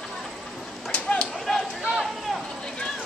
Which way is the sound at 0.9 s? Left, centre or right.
Left.